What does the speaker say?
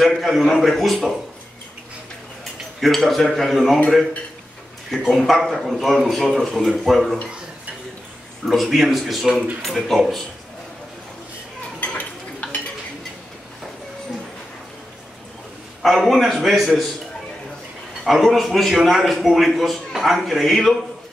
Cerca de un hombre justo. Quiero estar cerca de un hombre que comparta con todos nosotros, con el pueblo, los bienes que son de todos. Algunas veces, algunos funcionarios públicos han creído